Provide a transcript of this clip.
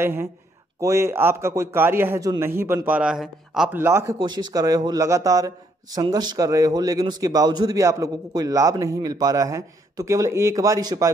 हैं, कोई आपका कोई कार्य है जो नहीं बन पा रहा है, आप लाख कोशिश कर रहे हो, लगातार संघर्ष कर रहे हो, लेकिन उसके बावजूद भी आप लोगों को कोई लाभ नहीं मिल पा रहा है, तो केवल एक बार इस उपाय।